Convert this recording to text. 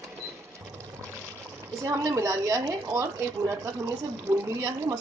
इसे हमने मिला लिया है और 1 मिनट तक हमने इसे भून भी लिया है।